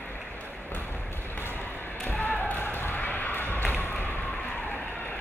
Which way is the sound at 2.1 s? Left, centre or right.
Left.